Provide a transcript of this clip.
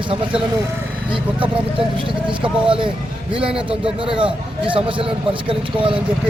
సమస్యలను ఈ కొత్త ప్రభుత్వం దృష్టికి తీసుకుపోవాలి. వీలైనంత తొందరగా ఈ సమస్యలను పరిష్కరించుకోవాలని చెప్పి.